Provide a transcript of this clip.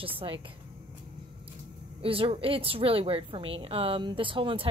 Just like, it's really weird for me. This whole entire